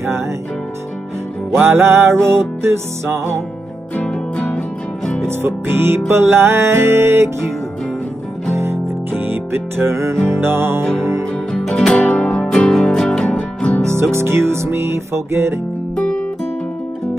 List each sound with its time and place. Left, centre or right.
1.5 s music: right
3.9 s music: left
5.3 s music: right
8.5 s music: right
12.0 s music: centre
13.8 s music: right